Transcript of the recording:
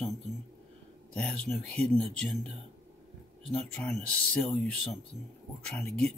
Something that has no hidden agenda. Is not trying to sell you something or trying to get